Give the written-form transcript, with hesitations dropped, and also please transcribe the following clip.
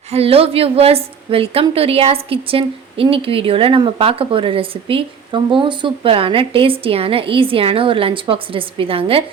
Hello viewers, welcome to Riya's kitchen. இன்றைக்கி வீடியோவில் நம்ம பார்க்க போகிற ரெசிபி ரொம்பவும் சூப்பரான, டேஸ்டியான, ஈஸியான ஒரு lunch box recipe தாங்க.